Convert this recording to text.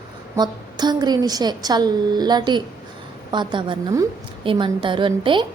మొత్తం గ్రీనిషే, చల్లటి వాతావరణం. ఏమంటారు అంటే.